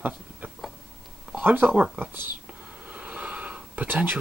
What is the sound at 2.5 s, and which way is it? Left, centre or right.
Gasp, right.